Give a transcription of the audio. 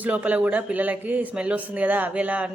లోపల కూడా పిల్లలకి స్మెల్ వస్తుంది కదా, అవి ఎలా.